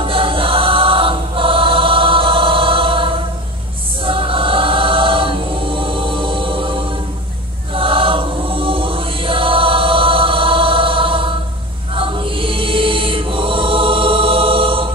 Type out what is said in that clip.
Dalangpan sa amon kahuya ang imo.